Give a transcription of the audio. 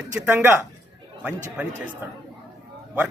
ఖచ్చితంగా మంచి పని చేస్తాడు.